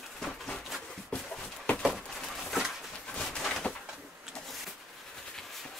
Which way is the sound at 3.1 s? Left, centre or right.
Centre.